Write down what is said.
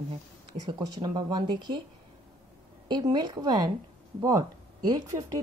है। इसका question number 1 देखिए। A milk van bought 850।